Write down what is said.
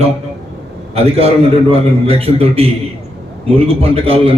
అధికారం ఉన్నటువంటి వాళ్ళ నిర్లక్ష్యంతో మురుగు పంట కాలువలు.